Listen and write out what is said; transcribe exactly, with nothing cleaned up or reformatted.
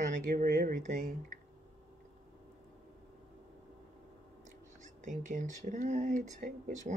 Trying to give her everything. Just thinking, should I take which one?